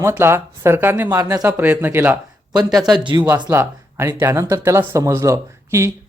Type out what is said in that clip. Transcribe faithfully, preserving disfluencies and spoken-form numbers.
कामतला सरकारने मारण्याचा प्रयत्न केला, पण त्याचा जीव वाचला आणि त्यानंतर त्याला समजलं की.